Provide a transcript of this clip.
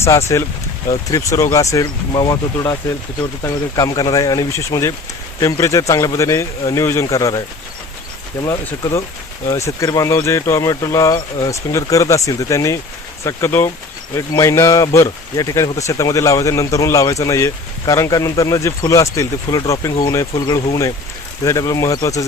असेल, थ्रिप्स रोग असेल, मावा तुडतुडा असेल, त्याच्यावरती चांगल्या पद्धतीने काम करणार आहे आणि विशेष म्हणजे टेम्परेचर चांगल्या पद्धतीने नियोजन करणार आहे. त्यामुळं शक्यतो शेतकरी बांधव जे टोमॅटोला स्प्रिंकलर करत असतील तर त्यांनी शक्यतो एक महिनाभर या ठिकाणी फक्त शेतामध्ये लावायचं, नंतरून लावायचं नाही आहे. कारण का नंतरनं जे फुलं असतील ते फुलं ड्रॉपिंग होऊ नये, फुलगळ होऊ नये, त्यासाठी आपल्याला महत्त्वाचं.